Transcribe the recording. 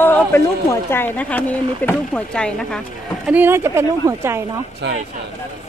เป็นรูปหัวใจนะคะนี่อันนี้เป็นรูปหัวใจนะคะ อันนี้น่าจะเป็นรูปหัวใจเนาะ ใช่ใช่